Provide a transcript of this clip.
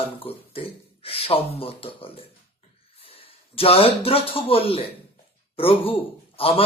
করতে সম্মত হলেন। জয়দ্রথ বললেন, প্রভু, আমার